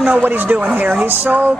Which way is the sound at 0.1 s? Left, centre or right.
Right.